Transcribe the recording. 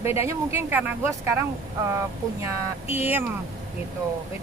Bedanya mungkin karena gue sekarang punya tim gitu.